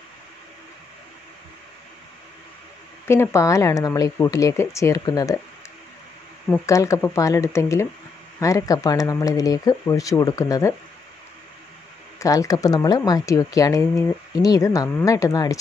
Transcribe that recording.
പിന്നെ പാലാണ് നമ്മൾ ഈ കൂട്ടിലേക്ക് ചേർക്കുന്നത്. 3/4 കപ്പ് പാലെടുത്തെങ്കിലും അര കപ്പാണ് നമ്മളിതിലേക്ക് ഒഴിച്ചു കൊടുക്കുന്നത്. 1/4 കപ്പ് നമ്മൾ മാറ്റി വെക്കുകയാണ്. ഇനി ഇത് നന്നായിട്ടൊന്ന് അടിച്ച്.